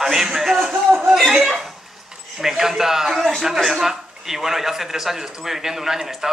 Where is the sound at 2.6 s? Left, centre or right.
Centre.